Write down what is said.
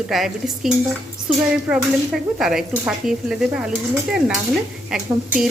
Diabetes কিংবা সুগারের problem থাকবে তারা একটু ভাপিয়ে ফেলে দেবে আলুগুলোকে, আর না হলে একদম তেল।